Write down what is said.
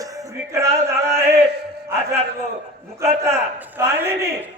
विक्राळ झाला आहे. असा मुखाचा काळनेमी.